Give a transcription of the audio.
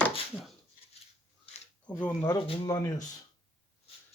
Tabii onları kullanıyoruz.